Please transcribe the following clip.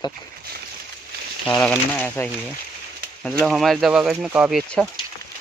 तक सारा गन्ना ऐसा ही है। मतलब हमारी दवा का इसमें काफ़ी अच्छा।